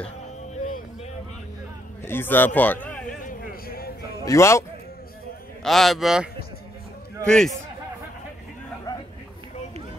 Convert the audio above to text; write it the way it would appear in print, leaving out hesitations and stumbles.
Eastside Park. You out? All right, bro. Peace.